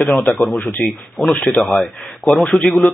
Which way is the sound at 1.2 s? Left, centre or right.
Centre.